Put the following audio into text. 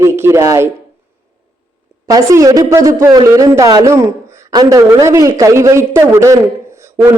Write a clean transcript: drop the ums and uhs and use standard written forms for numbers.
இருக்கிறாய். பசி எடுப்பது போல் இருந்தாலும் அந்த உணவில் கை வைத்தவுடன் உன்